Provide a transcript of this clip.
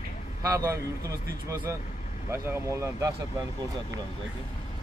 Har doim yurtimiz tinch bo'lsin. Mana shunaqa mollarni dahshatlarini ko'rsataveramiz, aka.